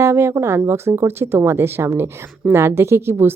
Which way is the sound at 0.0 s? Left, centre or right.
Right.